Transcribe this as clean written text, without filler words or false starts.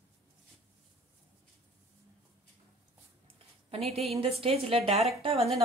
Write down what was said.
பண்ணிவிட்டு இந்த ஸ்டேஜில் டைரெக்டாக வந்து